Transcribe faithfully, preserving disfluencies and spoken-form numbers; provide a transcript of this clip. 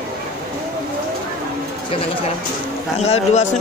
Sekarang tanggal sekarang. Tanggal dua.